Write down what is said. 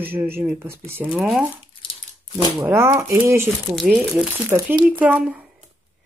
Je n'aimais pas spécialement. Donc voilà. Et j'ai trouvé le petit papier licorne.